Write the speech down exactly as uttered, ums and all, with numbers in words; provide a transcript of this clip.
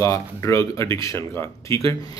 Drug addiction का, ठीक है।